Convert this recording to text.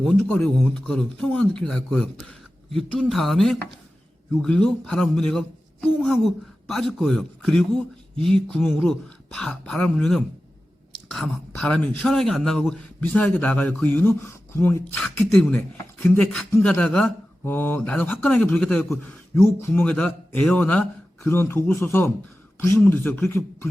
원두가루예요. 원두가루. 통하는 느낌이 날 거예요. 이게 뚫은 다음에 여기로 바람 불면 얘가 뿡 하고 빠질 거예요. 그리고 이 구멍으로 바람 불면은 바람이 시원하게 안 나가고 미세하게 나가요. 그 이유는 구멍이 작기 때문에. 근데 가끔 가다가 나는 화끈하게 불겠다 해갖고 요 구멍에다 에어나 그런 도구 써서 부시는 분도 있어요. 그렇게.